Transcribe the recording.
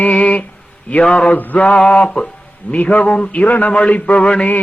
யா ரஸ்ஸாக், மிகவும் இரணமளிப்பவனே.